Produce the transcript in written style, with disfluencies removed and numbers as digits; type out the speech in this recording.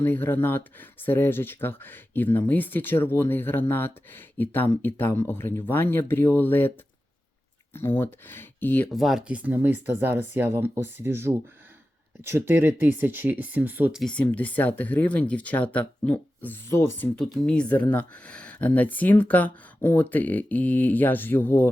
Гранат в сережечках, і в намисті червоний гранат, і там, і там огранювання бріолет. От. І вартість намиста зараз я вам освіжу 4780 гривень. Дівчата, ну, зовсім тут мізерна націнка. От, і я ж його.